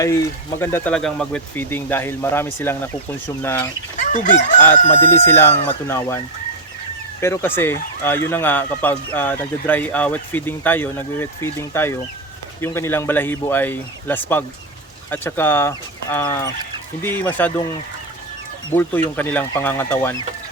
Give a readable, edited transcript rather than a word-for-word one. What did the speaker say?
Ay maganda talagang mag-wet feeding dahil marami silang nakukonsume na tubig at madali silang matunawan. Pero kasi yun na nga, kapag nagda-dry wet feeding tayo, nagwe-wet feeding tayo, yung kanilang balahibo ay laspag at saka hindi masyadong bulto yung kanilang pangangatawan.